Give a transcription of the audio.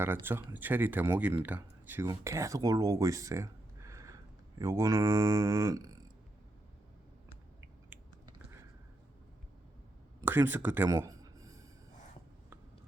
자랐죠? 체리 대목입니다. 지금 계속 올라오고 있어요. 요거는 크림스크 대목.